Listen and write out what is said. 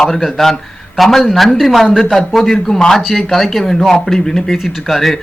அவர்கள்தான். கமல் நன்றி மறந்து தற்போது இருக்கும் ஆட்சியை கலைக்க வேண்டும் அப்படி இப்படின்னு பேசிட்டு இருக்காரு.